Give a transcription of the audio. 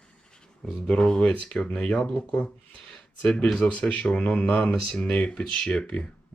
Здоровецьке одне яблуко. Це більш за все, що воно на насінневій підщепі.